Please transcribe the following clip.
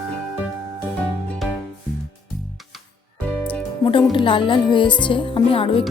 মোটামুটি লাল লাল হয়ে এসছে। আমি আরও।